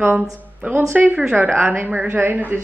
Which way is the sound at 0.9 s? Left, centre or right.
Right.